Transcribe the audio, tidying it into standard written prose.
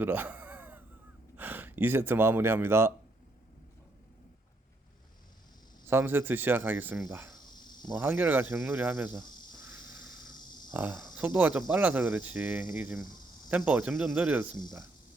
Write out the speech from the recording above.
힘들어. 2세트 마무리합니다. 3세트 시작하겠습니다. 뭐 한결같이 흑누리 하면서 속도가 좀 빨라서 그렇지 이게 지금 템포가 점점 느려졌습니다.